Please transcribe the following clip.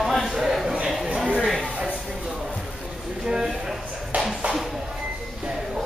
One green. You're good.